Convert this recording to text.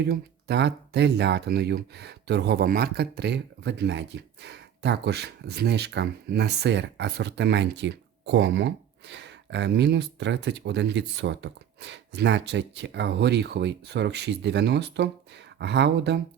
Та телятиною. Торгова марка «Три ведмеді». Також знижка на сир асортименті Комо мінус 31%. Значить, горіховий 46,90, гауда.